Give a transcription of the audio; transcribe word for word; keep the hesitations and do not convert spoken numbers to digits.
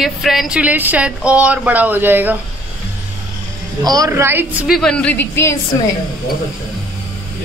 ये French village शायद और बड़ा हो जाएगा और राइड्स भी बन रही दिखती हैं इसमें। बहुत अच्छा है।